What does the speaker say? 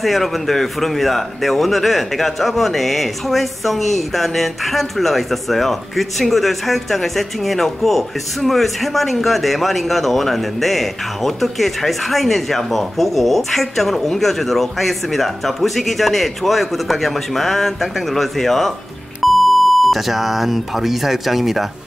안녕하세요 여러분들, 부릅니다. 네, 오늘은 제가 저번에 서회성이 있다는 타란툴라가 있었어요. 그 친구들 사육장을 세팅해놓고 23마리인가 4마리인가 넣어놨는데 다 어떻게 잘 살아있는지 한번 보고 사육장으로 옮겨주도록 하겠습니다. 자, 보시기 전에 좋아요, 구독하기 한 번씩만 땅땅 눌러주세요. 짜잔, 바로 이 사육장입니다.